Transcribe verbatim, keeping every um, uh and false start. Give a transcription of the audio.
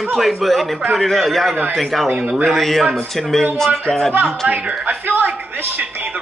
Play button and put it up, y'all gonna think I really am a ten million subscribed YouTuber. I feel like this should be the